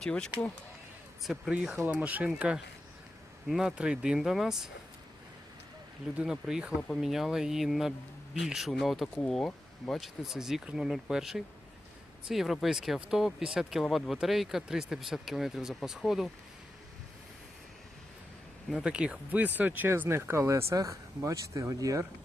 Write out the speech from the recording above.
Автівочку. Це приїхала машинка на трейдин до нас. Людина приїхала, поміняла її на більшу, на отаку. О. Бачите, це Zeekr 001. Це європейське авто, 50 кВт батарейка, 350 км запас ходу. На таких височезних колесах, бачите, Goodyear.